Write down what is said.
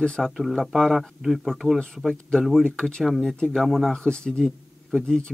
ساتلو لپاره دوی په ټوله صوبه کې د لوړې کچې امنیتي ګامونه اخیستي دي. په دې کې.